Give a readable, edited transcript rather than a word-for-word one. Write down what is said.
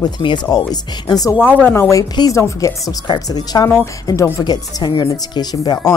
With me as always. And so while we're on our way, please don't forget to subscribe to the channel and don't forget to turn your notification bell on.